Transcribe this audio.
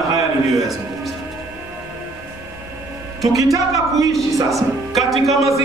Haya niliyoyazungumza. Tukitaka kuishi sasa katika mazingira.